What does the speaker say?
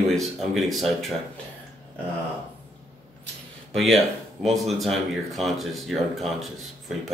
Anyways, I'm getting sidetracked. But yeah, most of the time you're conscious, you're unconscious before you